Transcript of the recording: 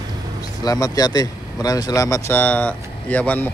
Salamat kay ate. Maraming salamat sa iyawan mo.